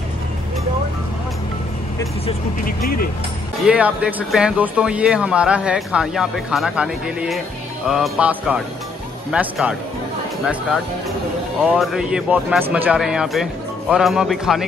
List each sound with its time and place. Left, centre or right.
2.6 s speech: left
3.6 s speech: centre